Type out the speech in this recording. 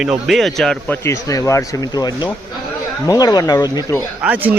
મહિનો 2025ને વાર છે મિત્રો આજનો મંગળવારના રોજ. મિત્રો, આજની.